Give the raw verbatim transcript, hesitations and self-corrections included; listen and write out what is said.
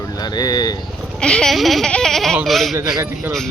उडला रे. Of road सगळा चिखल उडला.